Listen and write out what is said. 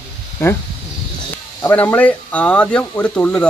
അപ്പോൾ നമ്മൾ ആദ്യം ഒരു തുള്ളു.